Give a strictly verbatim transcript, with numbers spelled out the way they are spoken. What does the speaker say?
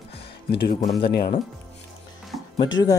ഇതിന്റെ ഒരു ഗുണം തന്നെയാണ്. മറ്റൊരു കാര്യം.